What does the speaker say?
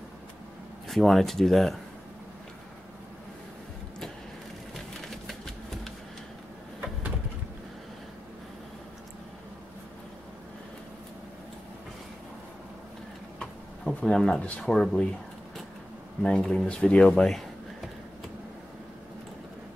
If you wanted to do that. Hopefully I'm not just horribly mangling this video by